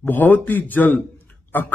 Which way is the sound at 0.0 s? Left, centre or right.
Left.